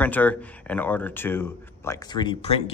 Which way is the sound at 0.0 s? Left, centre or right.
Centre.